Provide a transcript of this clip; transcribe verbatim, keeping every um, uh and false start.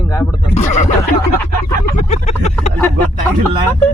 ಹಿಂಗ ಆಗ್ಬಿಡ್ತದ. ಗೊತ್ತಾಗಿಲ್ಲ.